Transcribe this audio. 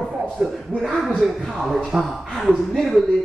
Foster, when I was in college, I was literally